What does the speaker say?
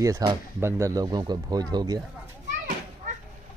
ये साहब बंदर लोगों का भोज हो गया।